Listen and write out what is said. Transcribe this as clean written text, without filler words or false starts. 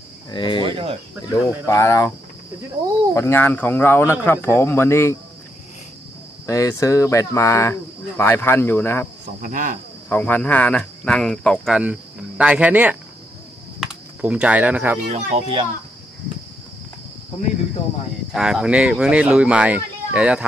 เอ้ยดูปลาเรา ผลงานของเรานะครับผมวันนี้ไปซื้อเบ็ดมาหลายพันอยู่นะครับ 2,500 2,500นะนั่งตกกันได้แค่เนี้ยภูมิใจแล้วนะครับ อยู่ยังพอเพียง ผมนี่ลุยโตใหม่ ใช่พรุ่งนี้ลุยใหม่เดี๋ยวจะ